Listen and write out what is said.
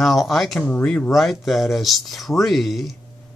Now I can rewrite that as 3.